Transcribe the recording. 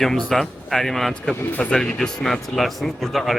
Videomuzdan Eryaman Antika Pazarı videosunu hatırlarsınız. Burada